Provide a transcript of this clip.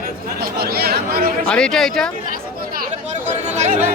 আর এটা এটা?